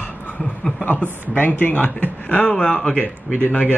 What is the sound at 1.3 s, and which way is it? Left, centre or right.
Speech, left.